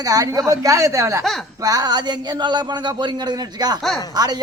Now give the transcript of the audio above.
நீங்க போய் கேட்க தேவையில்ல. இப்ப அது எங்க நல்லா பணங்கா போறீங்க கிடக்குன்னு வச்சுக்கா. அட.